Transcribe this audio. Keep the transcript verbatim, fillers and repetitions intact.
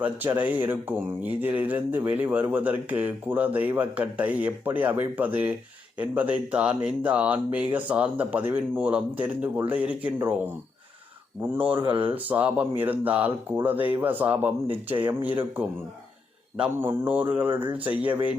பிரச்சனை இருக்கும். இதிலிருந்து வெளிவருவதற்கு குல தெய்வக்கட்டை எப்படி அவிழ்ப்பது என்பதைத்தான் இந்த ஆன்மீக சார்ந்த பதிவின் மூலம் தெரிந்து கொள்ள இருக்கின்றோம். முன்னோர்கள் சாபம் இருந்தால் குலதெய்வ சாபம் நிச்சயம் இருக்கும். நம் முன்னோர்கள் செய்ய வேண்டிய.